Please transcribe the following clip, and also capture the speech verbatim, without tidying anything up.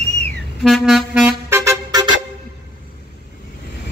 (no speech)